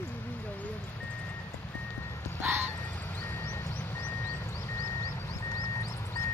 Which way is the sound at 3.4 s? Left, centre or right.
Left.